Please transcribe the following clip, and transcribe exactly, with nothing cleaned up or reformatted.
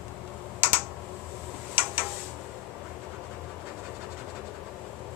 (no speech)